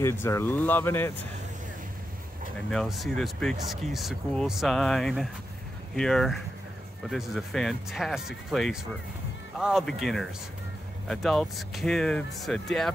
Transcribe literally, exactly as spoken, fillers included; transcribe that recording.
Kids are loving it. And they'll see this big ski school sign here. But this is a fantastic place for all beginners, adults, kids, adapt.